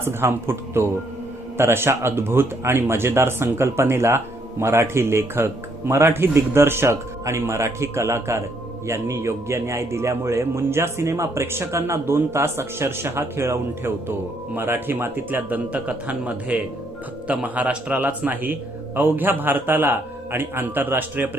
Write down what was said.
घाम फुटतो. तर अशा अद्भुत आणि मजेदार संकल्पनेला मराठी लेखक, मराठी दिग्दर्शक आणि मराठी कलाकार यांनी योग्य न्याय दिल्यामुळे मुंजा सिनेमा प्रेक्षकांना 2 तास अक्षरशः खिळवून ठेवतो. मराठी मातीतल्या दंतकथांमध्ये फक्त महाराष्ट्रालाच नाही, अवघ्या भारताला आणि आंतरराष्ट्रीय.